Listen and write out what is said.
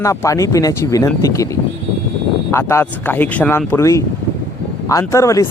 पाणी पिण्याची विनंती केली. आताच काही क्षणांपूर्वी आंतरवली.